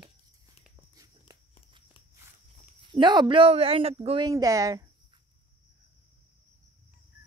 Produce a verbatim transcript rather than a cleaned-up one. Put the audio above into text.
No, Blue, we are not going there.